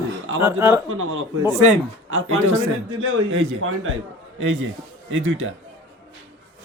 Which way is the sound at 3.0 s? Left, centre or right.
Right.